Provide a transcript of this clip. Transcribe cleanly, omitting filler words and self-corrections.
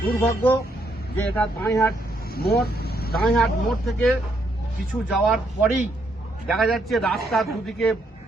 দুর্ভাগ্য যে এটা দাঁইহাট মোড়, দাঁইহাট মোড় থেকে কিছু যাওয়ার পরেই দেখা যাচ্ছে রাস্তার দুদিকে